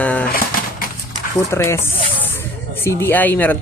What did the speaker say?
Footrest, CDI, meron.